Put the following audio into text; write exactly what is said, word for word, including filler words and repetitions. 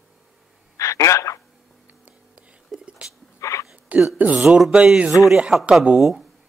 نا. زۆربەی زۆری حەقە بوو.